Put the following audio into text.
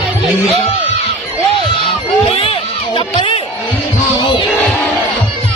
นี่ครับ ตีจับตี เข้า